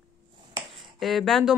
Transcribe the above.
Ben